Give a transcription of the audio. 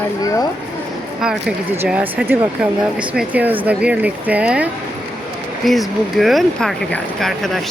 İlerliyor. Parka gideceğiz. Hadi bakalım İsmet Yağız'la birlikte biz bugün parka geldik arkadaşlar.